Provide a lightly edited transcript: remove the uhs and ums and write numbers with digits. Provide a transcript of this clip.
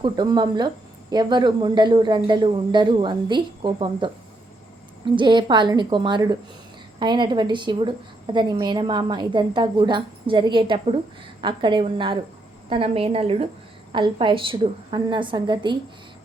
కుటుంబంలో ఎవ్వరు ముండలు రండలు ఉండరు అంది కోపంతో. జయపాలుని కుమారుడు అయినటువంటి శివుడు, అతని మేనమామ ఇదంతా కూడా జరిగేటప్పుడు అక్కడే ఉన్నారు. తన మేనల్లుడు అల్పాయుష్యుడు అన్న సంగతి.